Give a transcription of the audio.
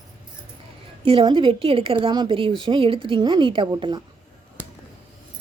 இதில் வந்து வெட்டி எடுக்கிறதாமா பெரிய விஷயம். எடுத்துட்டிங்கன்னா நீட்டாக போட்டுடலாம்.